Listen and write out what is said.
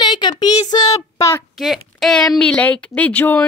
Like a piece of pocket and me like the journey.